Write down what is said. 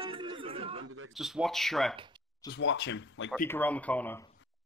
Just watch Shrek. Just watch him. Like, peek around the corner.